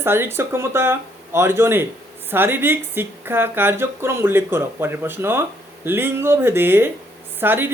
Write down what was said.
শারীরিক সক্ষমতা অর্জনের শারীরিক শিক্ষা কার্যক্রম উল্লেখ করো। পরের প্রশ্ন, লিঙ্গভেদে শারীরিক।